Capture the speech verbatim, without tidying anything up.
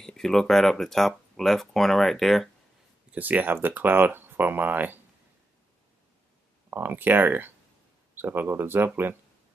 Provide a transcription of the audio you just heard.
If you look right up the top left corner right there, you can see I have the cloud for my um, carrier. So if I go to Zeppelin,